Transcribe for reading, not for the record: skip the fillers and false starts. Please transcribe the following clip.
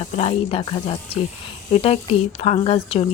প্রায়ই দেখা যাচ্ছে। এটা একটি ফাঙ্গাসজনিত।